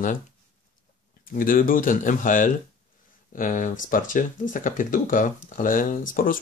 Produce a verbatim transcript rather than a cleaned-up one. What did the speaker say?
Gdyby był ten M H L, e, wsparcie, to jest taka pierdółka, ale sporo.